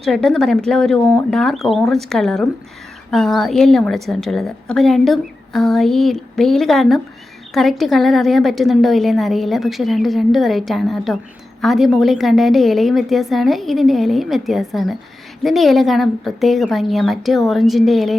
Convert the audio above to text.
റെഡെന്ന് പറയാൻ പറ്റില്ല, ഒരു ഡാർക്ക് ഓറഞ്ച് കളറും യെല്ലോ കൂടെ ചേർന്നിട്ടുള്ളത്. അപ്പോൾ രണ്ടും ഈ വെയിൽ കാരണം കറക്റ്റ് കളർ അറിയാൻ പറ്റുന്നുണ്ടോ ഇല്ലേന്ന് അറിയില്ല. പക്ഷേ രണ്ട് രണ്ട് വെറൈറ്റിയാണ് കേട്ടോ. ആദ്യം മുകളിൽ കണ്ടതിന്റെ ഇലയും വ്യത്യാസമാണ്, ഇതിന്റെ ഇലയും വ്യത്യാസമാണ്. ഇതിന്റെ ഇല കാണാൻ പ്രത്യേക ഭംഗിയാണ്. മറ്റേ ഓറഞ്ചിന്റെ ഇല.